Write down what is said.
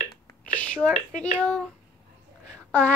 short video.